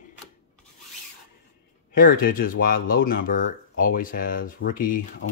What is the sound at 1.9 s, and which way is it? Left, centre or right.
Speech, left.